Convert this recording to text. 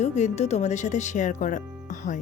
কিন্তু তোমাদের সাথে শেয়ার করা হয়।